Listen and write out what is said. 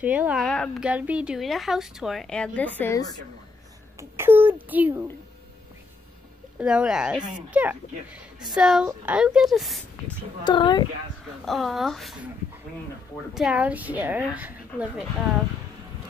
Me, Alara. I'm gonna be doing a house tour, and this is Kudu, known as Garrett. So I'm gonna start off down here, living.